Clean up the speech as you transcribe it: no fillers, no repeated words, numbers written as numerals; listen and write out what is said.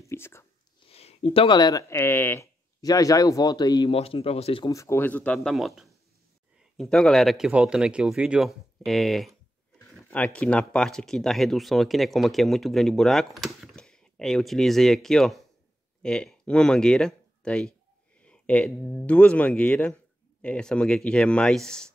Física. Então, galera, já já eu volto aí mostrando pra vocês como ficou o resultado da moto. Então, galera, aqui voltando aqui o vídeo, ó, aqui na parte aqui da redução aqui, né, como aqui é muito grande o buraco, eu utilizei aqui, ó, uma mangueira, tá aí, duas mangueiras, essa mangueira aqui já é mais.